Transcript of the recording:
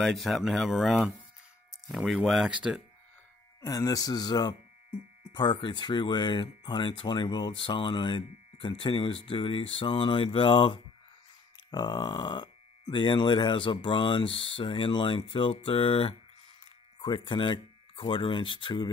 I just happen to have around, and we waxed it. And this is a Parker 3-way 120 volt solenoid, continuous duty solenoid valve. The inlet has a bronze inline filter, quick connect quarter-inch tubing.